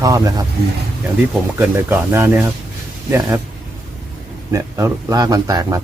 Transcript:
ชอบนะครับ อย่างที่ผมเกริ่นไปก่อนหน้านี้ครับ เนี่ยครับ เนี่ยแล้วรากมันแตกมา